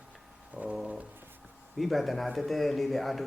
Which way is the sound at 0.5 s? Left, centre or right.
Right.